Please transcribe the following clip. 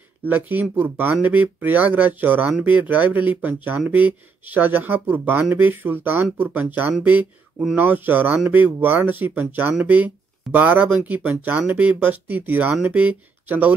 Lakhimpur 92, Prayagraj 94, Raebareli 95, Shahjahanpur 92, Sultanpur 95, Unnao 94, Varanasi 95, Barabanki 95, Basti 93, Chandauli.